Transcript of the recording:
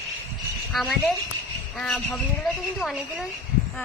আমাদের ভবনগুলোতে কিন্তু অনেকগুলো।